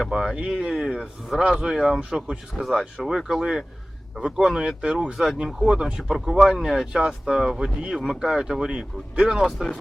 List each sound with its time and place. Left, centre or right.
0.1 s speech: centre
2.6 s speech: centre
5.5 s speech: centre